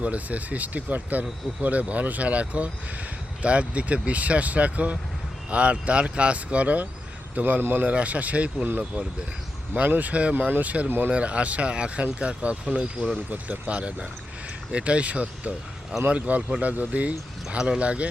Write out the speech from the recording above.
করেছে। সৃষ্টিকর্তার উপরে ভরসা রাখো, তার দিকে বিশ্বাস রাখো আর তার কাজ করো, তোমার মনের আশা সেই পূর্ণ করবে। মানুষ হয়ে মানুষের মনের আশা আকাঙ্ক্ষা কখনোই পূরণ করতে পারে না, এটাই সত্য। আমার গল্পটা যদি ভালো লাগে।